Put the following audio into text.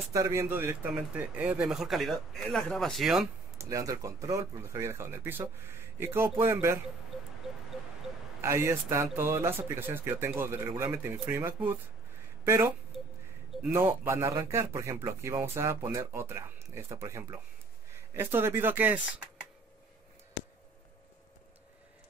Estar viendo directamente de mejor calidad en la grabación. Levanto el control, porque lo había dejado en el piso. Y como pueden ver, ahí están todas las aplicaciones que yo tengo regularmente en mi Free McBoot, pero no van a arrancar. Por ejemplo, aquí vamos a poner otra. Esta, por ejemplo. ¿Esto debido a qué es?